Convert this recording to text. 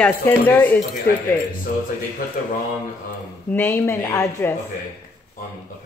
Yeah, sender is Okay, I get stupid. it. So it's like they put the wrong Name and address. Okay. On okay.